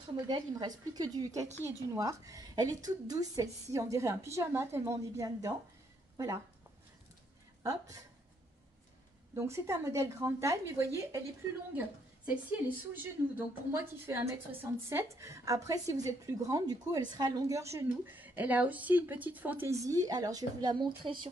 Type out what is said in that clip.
Modèle, il me reste plus que du kaki et du noir. Elle est toute douce celle-ci, on dirait un pyjama tellement on est bien dedans. Voilà. Hop. Donc c'est un modèle grande taille, mais voyez, elle est plus longue. Celle-ci, elle est sous le genou. Donc pour moi qui fais 1m67, après si vous êtes plus grande, du coup, elle sera longueur genou. Elle a aussi une petite fantaisie. Alors je vais vous la montrer sur